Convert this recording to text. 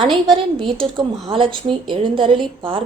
அனைவரின் வீட்டிற்கும் மகாலட்சுமி எழுந்தருளி.